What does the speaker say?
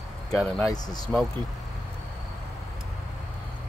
Got it nice and smoky.